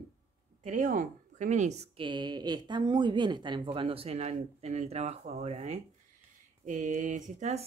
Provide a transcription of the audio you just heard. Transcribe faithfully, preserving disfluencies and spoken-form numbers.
Creo, Géminis, que está muy bien estar enfocándose en, la, en el trabajo ahora, ¿eh? Eh, si estás